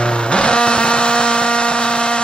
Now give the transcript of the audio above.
(no speech)